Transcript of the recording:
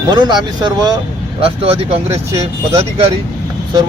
म्हणून आम्ही सर्व राष्ट्रवादी काँग्रेसचे पदाधिकारी, सर्व.